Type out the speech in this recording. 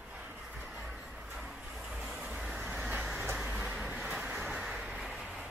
(no speech)